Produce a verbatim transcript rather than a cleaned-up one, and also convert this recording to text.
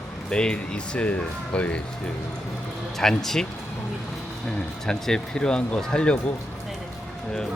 내일 있을 거의 그 잔치? 네, 잔치에 필요한 거 사려고 네네. 지금.